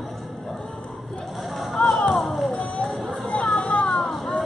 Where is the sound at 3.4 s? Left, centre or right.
Left.